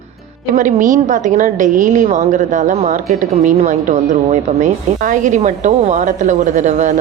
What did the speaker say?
அதே மாதிரி மீன் பார்த்தீங்கன்னா டெய்லி வாங்குறதால மார்க்கெட்டுக்கு மீன் வாங்கிட்டு வந்துடுவோம் எப்போவுமே. காய்கறி மட்டும் வாரத்தில் ஒரு தடவை அந்த.